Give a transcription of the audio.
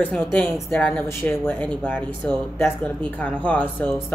Personal things that I never shared with anybody. So that's going to be kind of hard. So.